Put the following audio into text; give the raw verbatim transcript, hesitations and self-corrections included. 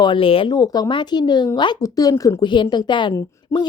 แหลลูกต้องมาที่หนึ่งว้ายกูตื่นขึ้นกูเห็นตั้งแต่อั่นมึง